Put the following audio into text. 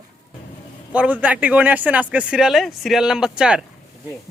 পরবর্তীতে একটি গরু নিয়ে আসছেন আজকে সিরিয়ালে, সিরিয়াল নাম্বার 4। জি।